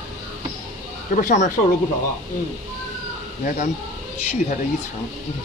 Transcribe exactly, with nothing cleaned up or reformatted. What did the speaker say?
这不上面瘦肉不少啊。嗯。你看咱们去它这一层。